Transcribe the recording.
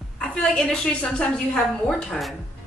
I feel like industry, sometimes you have more time.